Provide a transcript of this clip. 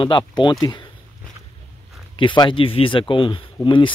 Da ponte que faz divisa com o município.